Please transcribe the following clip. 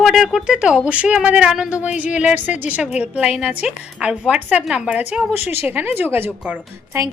Order করতে তো অবশ্যই আমাদের আনন্দময়ী জুয়েলার্সের যেসব হেল্পলাইন আছে আর হোয়াটসঅ্যাপ নাম্বার আছে, অবশ্যই সেখানে যোগাযোগ করো। Thank.